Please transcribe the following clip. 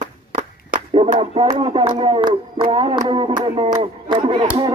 එමනම් පළමු තරගයයි මේ ආරම්භ වී තිබෙන්නේ. කටුගොඩ.